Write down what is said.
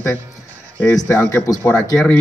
Aunque pues por aquí arriba.